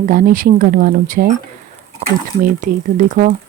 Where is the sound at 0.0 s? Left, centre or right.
Right.